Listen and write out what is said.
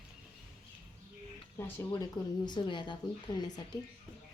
असे वडे करून घेऊ सगळे आता आपण तळण्यासाठी.